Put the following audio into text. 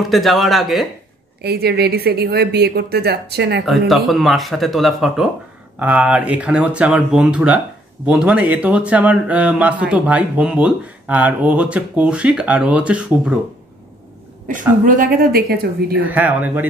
করতে যাওয়ার আগে এই যে রেডি সেডি হয়ে বিয়ে করতে যাচ্ছেন এখন, তখন মার সাথে তোলা ফটো। আর এখানে হচ্ছে আমার বন্ধুরা, বন্ধু মানে এ তো হচ্ছে আমার মাসুতো ভাই ভোম্বল, আর ও হচ্ছে কৌশিক, আর ও হচ্ছে শুভ্র। শুভ্রতাকে তো দেখেছো ভিডিও? হ্যাঁ, অনেকবারই।